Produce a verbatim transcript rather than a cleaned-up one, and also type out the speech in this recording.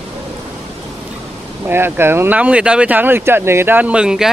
Mẹ cả năm người ta mới thắng được trận để người ta ăn mừng cái.